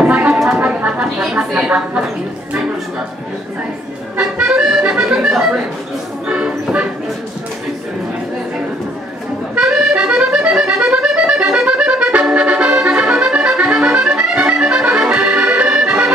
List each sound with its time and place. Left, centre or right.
0.0 s a sound: right
4.2 s accordion: centre
5.3 s music: centre
9.6 s accordion: centre